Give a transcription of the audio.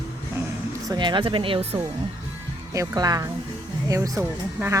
ส่วนใหญ่ก็จะเป็นเอวสูง เอวกลาง เอวสูงนะคะ